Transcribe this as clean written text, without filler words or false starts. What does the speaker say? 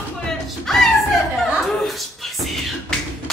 これ。失敗せえへん。失敗せえや。